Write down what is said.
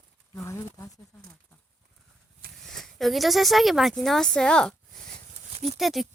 아, 여기 다 새싹 났다. 여기도 새싹이 많이 나왔어요. 밑에도 있고.